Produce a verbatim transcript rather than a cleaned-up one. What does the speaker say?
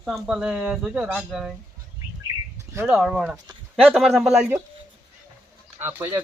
સંપલ એ જોજો રાખ જરા. હેડો હળવાડા. હે, તમારે સંપલ આલજો. આ પડ્યા.